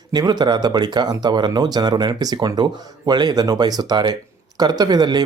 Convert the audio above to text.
ನಿವೃತ್ತರಾದ ಬಳಿಕ ಅಂತವರನ್ನು ಜನರು ನೆನಪಿಸಿಕೊಂಡು ಒಳ್ಳೆಯದನ್ನು ಬಯಸುತ್ತಾರೆ. ಕರ್ತವ್ಯದಲ್ಲಿ.